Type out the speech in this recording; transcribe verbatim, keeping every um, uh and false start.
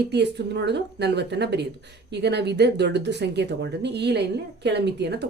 ಮಿತಿ ಎಷ್ಟು ಅಂತ ನೋಡೋದು, ನಲ್ವತ್ತನ್ನು ಬರೆಯೋದು. ಈಗ ನಾವು ಇದೇ ದೊಡ್ಡದು ಸಂಖ್ಯೆ ತಗೊಂಡ್ರೆ ಈ ಲೈನ್ ಕೆಳಮಿತಿಯನ್ನು.